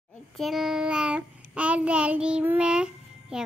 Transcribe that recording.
Celam ada lima.